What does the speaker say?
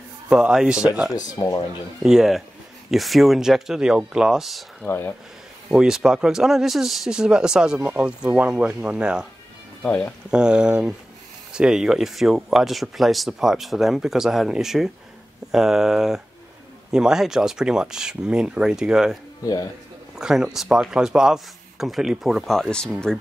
But I used to... So just be a smaller engine. Yeah. Your fuel injector, the old glass. Oh, yeah. All your spark plugs. Oh no, this is about the size of the one I'm working on now. Oh, yeah. So yeah, you got your fuel. I just replaced the pipes for them because I had an issue. Yeah, my HR is pretty much mint, ready to go. Yeah. Clean up the spark plugs, but I've completely pulled apart this and